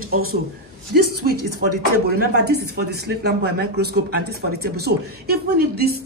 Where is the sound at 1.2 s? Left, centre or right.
Right.